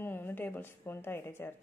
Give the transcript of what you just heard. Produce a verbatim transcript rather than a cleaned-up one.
മൂന്ന് table spoon തൈര് ചേർത്ത്.